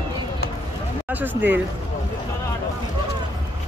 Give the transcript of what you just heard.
Vær så snill.